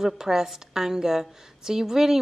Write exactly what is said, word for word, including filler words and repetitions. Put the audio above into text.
Repressed anger. So you really